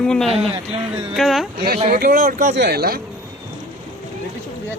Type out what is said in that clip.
కదా. షూట్లు కూడా పట్టుకోవచ్చు కదా ఇలా.